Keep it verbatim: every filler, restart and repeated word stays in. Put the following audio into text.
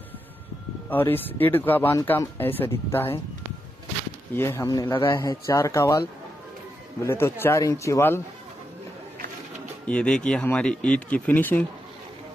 और इस ईंट का बांधकाम ऐसा दिखता है। ये हमने लगाया है चार का वाल, बोले तो चार इंची वाल। ये देखिए हमारी ईंट की फिनिशिंग।